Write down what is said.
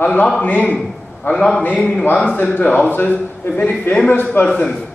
I'll not name in one shelter houses a very famous person.